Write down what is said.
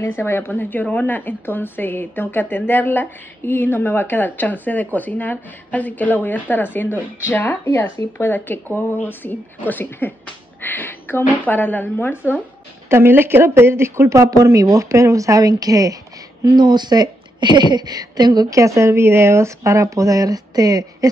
Se vaya a poner llorona, entonces tengo que atenderla y no me va a quedar chance de cocinar, así que lo voy a estar haciendo ya y así pueda que cocine como para el almuerzo. También les quiero pedir disculpas por mi voz, pero saben que no sé, tengo que hacer videos para poder.